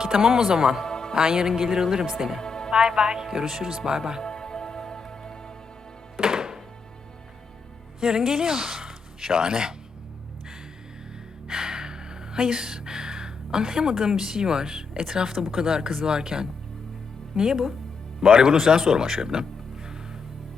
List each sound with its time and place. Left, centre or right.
0.0 s speech: centre
0.9 s music: left
1.1 s speech: right
2.4 s music: left
2.7 s speech: right
4.2 s music: left
6.1 s music: right
8.0 s speech: right
11.4 s speech: right